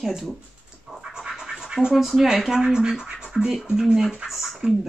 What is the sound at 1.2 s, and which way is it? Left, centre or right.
Scratch, centre.